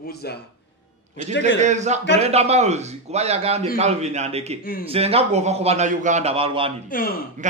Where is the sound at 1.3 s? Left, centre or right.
Left.